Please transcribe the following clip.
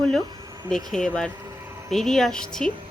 হলো, দেখে এবার বেরিয়ে আসছি।